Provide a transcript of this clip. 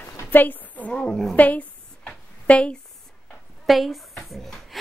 Face, face, face, face.